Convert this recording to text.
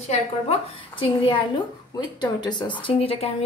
Share করব চিংড়ি আলু with tomato sauce. চিংড়িটাকে আমি